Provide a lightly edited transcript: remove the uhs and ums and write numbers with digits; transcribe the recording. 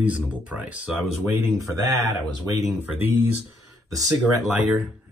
Reasonable price. So I was waiting for that. I was waiting for these. The cigarette lighter.